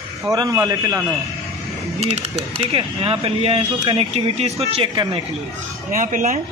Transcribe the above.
Horn वाले पे लाना है, बीफ पे, ठीक है। यहाँ पे लिया है इसको कनेक्टिविटी इसको चेक करने के लिए, यहाँ पे लाएँ।